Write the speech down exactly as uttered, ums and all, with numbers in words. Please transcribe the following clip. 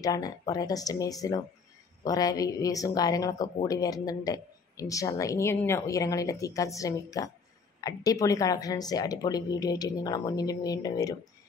കുറേ കസ്റ്റമേഴ്സിലും കുറേ വ്യൂസും കാര്യങ്ങളൊക്കെ കൂടി വരുന്നുണ്ട്. ഇൻഷാ അല്ലാ ഇനിയും ഇന്നെ ഉയരങ്ങളിലെത്തിക്കാൻ ശ്രമിക്കുക. അടിപൊളി കളക്ഷൻസ്, അടിപൊളി വീഡിയോ ആയിട്ട് നിങ്ങളെ മുന്നിൽ വീണ്ടും വരും.